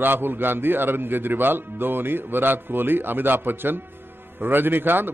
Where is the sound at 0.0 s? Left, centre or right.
Right.